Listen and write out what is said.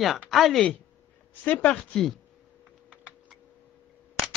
Allez, c'est parti.